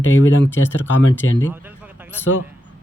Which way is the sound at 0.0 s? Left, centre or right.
Left.